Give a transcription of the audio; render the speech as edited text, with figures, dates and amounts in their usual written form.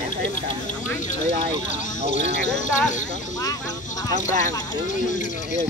Đây đây. Không đang.